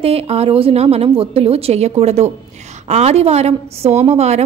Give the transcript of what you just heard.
అయితే ఆ రోజున మనం ఒత్తులు చేయకూడదు. ఆదివారం, సోమవారం.